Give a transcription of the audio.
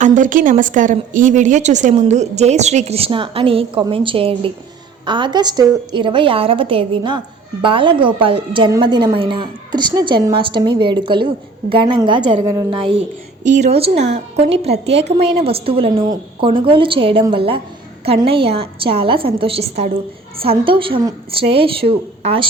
అందరికీ నమస్కారం. ఈ వీడియో చూసే ముందు జై శ్రీకృష్ణ అని కామెంట్ చేయండి. ఆగస్టు 26వ తేదీన బాలగోపాల్ జన్మదినమైన కృష్ణ జన్మాష్టమి వేడుకలు ఘనంగా జరగనున్నాయి. ఈ రోజున కొన్ని ప్రత్యేకమైన వస్తువులను కొనుగోలు చేయడం వల్ల కన్నయ్య చాలా సంతోషిస్తాడు. సంతోషం, శ్రేయస్సు,